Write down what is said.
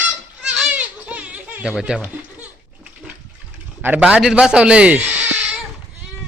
त्या बाय, त्या बाय. अरे बाजीत बसवलंय.